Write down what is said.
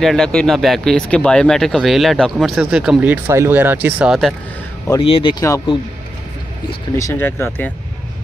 Dent है, कोई ना बैक पे। इसके बायोमेट्रिक अवेल है, डॉक्यूमेंट्स इसके कंप्लीट, फाइल वगैरह हर चीज़ साथ है। और ये देखिए, आपको इस कंडीशन चेक कराते हैं।